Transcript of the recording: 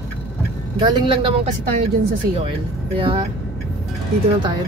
Galing lang naman kasi tayo dyan sa COL. Kaya dito na tayo.